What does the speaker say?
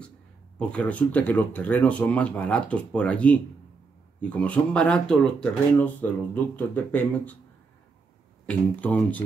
Porque resulta que los terrenos son más baratos por allí. Y como son baratos los terrenos de los ductos de Pemex, entonces